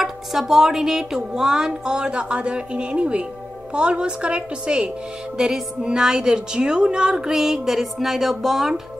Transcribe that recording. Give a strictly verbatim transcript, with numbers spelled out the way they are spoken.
subordinate to one or the other in any way. Paul was correct to say, there is neither Jew nor Greek, there is neither bond